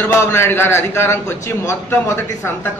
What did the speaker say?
చంద్రబాబు నాయుడు గారు అధికారంకి వచ్చి మొట్టమొదటి సంతకం.